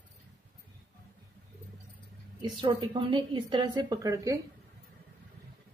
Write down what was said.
इस रोटी को हमने इस तरह से पकड़ के।